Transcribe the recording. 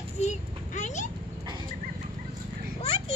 What?